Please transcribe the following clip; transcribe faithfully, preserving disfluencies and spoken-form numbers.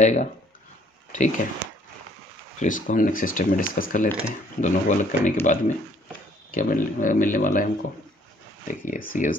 जाएगा, ठीक है। फिर इसको हम नेक्स्ट स्टेप में डिस्कस कर लेते हैं। दोनों को अलग करने के बाद में क्या मिल, मिलने वाला है हमको। देखिए सी एस।